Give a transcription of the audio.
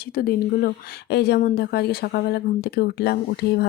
তো দিনগুলো। এই যেমন দেখো, আজকে সকালবেলা ঘুম থেকে উঠলাম, উঠেই।